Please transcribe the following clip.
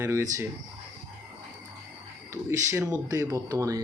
রয়েছে। তো এশিয়ার মধ্যে বর্তমানে।